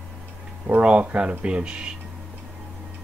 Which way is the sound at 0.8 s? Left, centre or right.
Right.